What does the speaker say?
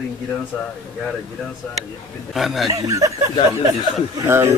Gidansa, ya gyara gidansa, ya abin da Ana jin sauƙinsa.